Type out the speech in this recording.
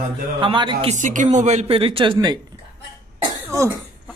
हमारे किसी की मोबाइल पे रिचार्ज नहीं।